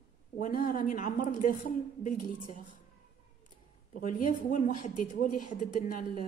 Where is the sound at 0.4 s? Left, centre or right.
Left.